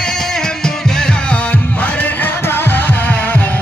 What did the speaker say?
നുകരാൻ. മർഹബാ.